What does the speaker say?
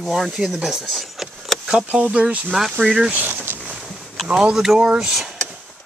Warranty in the business. Cup holders, map readers, and all the doors.